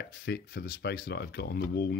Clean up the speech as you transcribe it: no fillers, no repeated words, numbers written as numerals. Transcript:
Fit for the space that I've got on the wall.